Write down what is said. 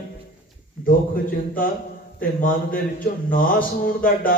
دکھ، چنتا تے من دے وچوں ناس ہون دا ڈر۔